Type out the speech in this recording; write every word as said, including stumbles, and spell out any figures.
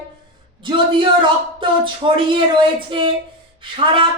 যদিও রক্ত ছড়িয়ে রয়েছে সারা।